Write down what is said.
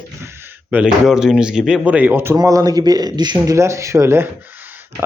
Böyle gördüğünüz gibi burayı oturma alanı gibi düşündüler. Şöyle.